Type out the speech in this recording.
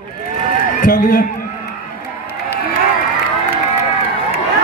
चलिए।